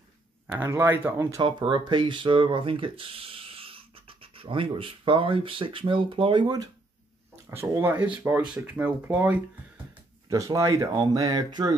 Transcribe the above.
And laid that on top of a piece of, I think it was 5-6 mil plywood. That's all that is, 5-6 mil ply. Just laid it on there, drew